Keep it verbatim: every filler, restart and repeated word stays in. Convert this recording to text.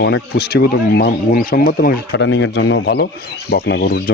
অনেক পুষ্টিগত গুণসম্মত এবং ফ্যাটানিংয়ের জন্য ভালো বকনা গরুর জন্য।